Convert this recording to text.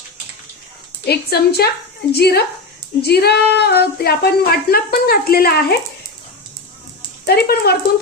1 चमचा जिरं. जिरं ते आपण वाटणात पण घातलेलं आहे, तरी पण वरतून.